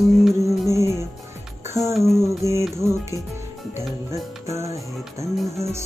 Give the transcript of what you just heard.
उम्र में खाओगे धोखे, डर लगता है तन्हा।